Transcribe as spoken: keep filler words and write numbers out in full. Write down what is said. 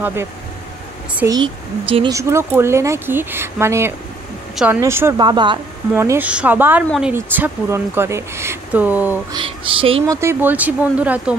হবে। সেই জিনিসগুলো করলে নাকি মানে চন্দনেশ্বর বাবা মনের সবার মনের ইচ্ছা পূরণ করে। তো সেই মতোই বলছি বন্ধুরা, তো।